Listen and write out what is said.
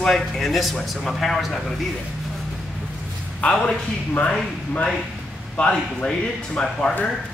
Way and this way, so my power's not going to be there. I want to keep my body bladed to my partner.